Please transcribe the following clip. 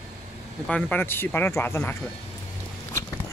你把那爪子拿出来。